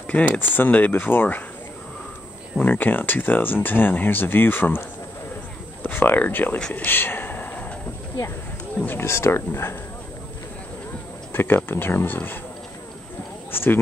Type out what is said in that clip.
Okay, it's Sunday before Winter Count 2010. Here's a view from the fire jellyfish. Yeah. Things are just starting to pick up in terms of student.